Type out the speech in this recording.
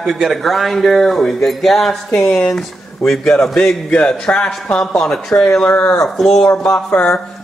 We've got a grinder, we've got gas cans, we've got a big trash pump on a trailer, a floor buffer.